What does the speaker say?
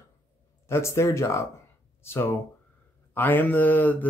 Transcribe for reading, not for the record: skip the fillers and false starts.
That's their job. So I am the